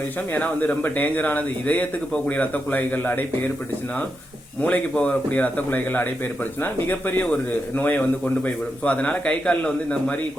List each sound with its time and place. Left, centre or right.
0.3 s speech: left
4.6 s a man's voice: centre